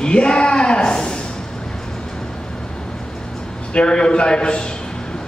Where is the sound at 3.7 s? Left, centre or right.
Left.